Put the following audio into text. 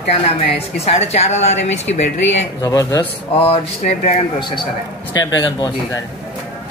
क्या नाम है इसकी? 4500 mAh की बैटरी है। जबरदस्त। और स्नैपड्रैगन प्रोसेसर है। स्नैपड्रैगन प्रोसेसर है।